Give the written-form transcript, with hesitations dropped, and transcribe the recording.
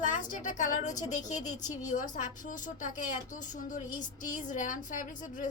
Last একটা colour রয়েছে, দেখিয়ে দিচ্ছি ভিউয়ার্স। 1800 টাকায় এত সুন্দর স্টিচ রেয়ন ফ্যাব্রিক্সের ড্রেস।